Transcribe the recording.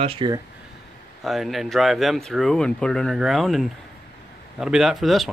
Last year, and drive them through and put it underground, and that'll be that for this one.